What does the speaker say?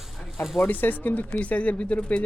আর body size কিন্তু free সাইজের ভিতরে পেয়ে।